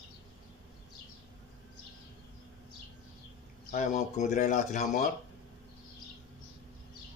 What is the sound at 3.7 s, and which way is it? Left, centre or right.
Speech, left.